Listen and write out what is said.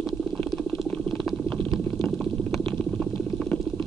(no speech)